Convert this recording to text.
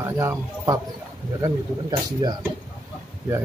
Anaknya 4 ya kan, gitu kan kasihan. Ya.